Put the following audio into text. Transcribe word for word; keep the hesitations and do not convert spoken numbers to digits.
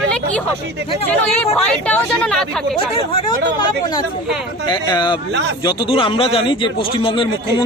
কি হবে, যেন এই ভয়টাও যেন না থাকে। হ্যাঁ। এ- আ, যতদূর আমরা জানি যে পশ্চিমবঙ্গের মুখ্যমন্ত্রী।